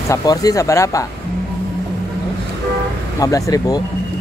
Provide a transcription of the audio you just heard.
Saporsi sabaraha, Pak? 15.000.